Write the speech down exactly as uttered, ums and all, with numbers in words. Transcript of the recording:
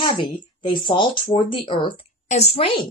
Heavy, they fall toward the earth as rain.